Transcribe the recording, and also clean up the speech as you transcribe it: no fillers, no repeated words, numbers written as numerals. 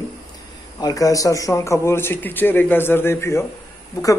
Arkadaşlar şu an kabloları çektikçe reglajları da yapıyor. Bu kablo